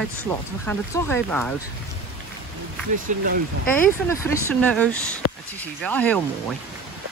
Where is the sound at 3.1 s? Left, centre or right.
Centre.